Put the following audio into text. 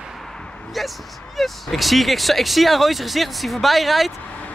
Yes, yes. Ik zie aan Roy's gezicht als hij voorbij rijdt.